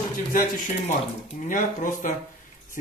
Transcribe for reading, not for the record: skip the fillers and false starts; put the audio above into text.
Можете взять еще и марлю. У меня просто